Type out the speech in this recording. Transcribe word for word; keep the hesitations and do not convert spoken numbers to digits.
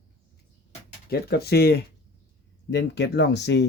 เจ็ดกับสี่ เด่นเจ็ดล่องสี่